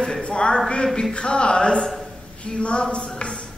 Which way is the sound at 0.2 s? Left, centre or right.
Left.